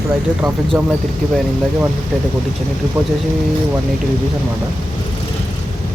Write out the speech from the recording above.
ఇప్పుడైతే ట్రాఫిక్ జామ్లో అయితే ఇరికిపోయాను. ఇందాకే 150 అయితే కొట్టించాను. ట్రిప్ వచ్చేసి 180 రూపీస్ అనమాట.